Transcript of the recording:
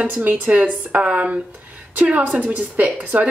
Centimeters, 2.5 centimeters thick. So I